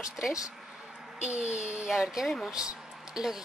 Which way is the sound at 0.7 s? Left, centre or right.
Centre.